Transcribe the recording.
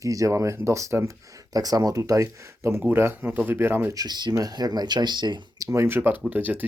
Gdzie mamy dostęp, tak samo tutaj tą górę, no to wybieramy, czyścimy jak najczęściej. W moim przypadku to będzie